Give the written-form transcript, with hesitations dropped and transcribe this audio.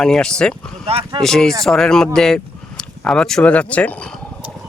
পানি আসছে, এসে এই চরের মধ্যে আবাদ শুভা যাচ্ছে।